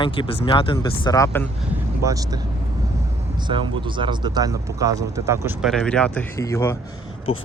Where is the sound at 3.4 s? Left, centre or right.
Centre.